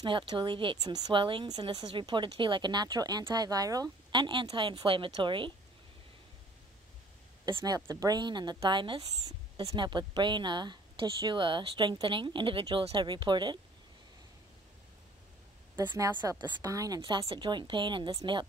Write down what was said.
May help to alleviate some swellings, and this is reported to be like a natural antiviral and anti-inflammatory. This may help the brain and the thymus. This may help with brain tissue strengthening, individuals have reported. This may also help the spine and facet joint pain, and this may help